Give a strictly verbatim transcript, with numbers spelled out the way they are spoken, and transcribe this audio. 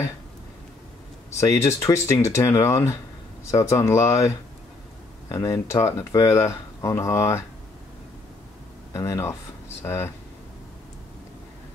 So you're just twisting to turn it on, so it's on low, and then tighten it further, on high, and then off. So.